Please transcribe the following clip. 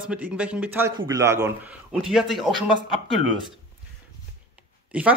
Mit irgendwelchen Metallkugellagern. Und hier hat sich auch schon was abgelöst. Ich weiß